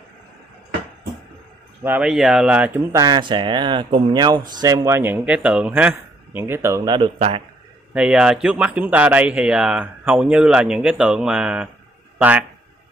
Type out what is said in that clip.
Và bây giờ là chúng ta sẽ cùng nhau xem qua những cái tượng ha, những cái tượng đã được tạc. Thì trước mắt chúng ta đây thì hầu như là những cái tượng mà tạc.